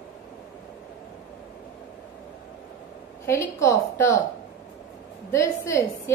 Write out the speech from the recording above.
Helicopter. This is